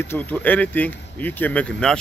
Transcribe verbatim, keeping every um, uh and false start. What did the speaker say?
To, to anything you can make.